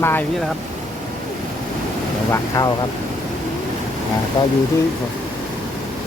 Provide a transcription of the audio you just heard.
มาอย่างนี้แหละครับ จังหวะเข้าครับ ก็อยู่ที่